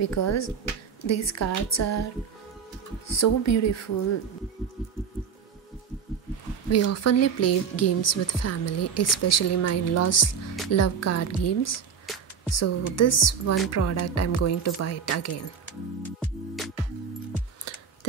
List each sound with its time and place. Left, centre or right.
0.0 s speech: left
3.1 s speech: left
6.7 s speech: left
12.1 s music: centre
12.5 s speech: left
16.2 s music: centre
17.7 s a sound: left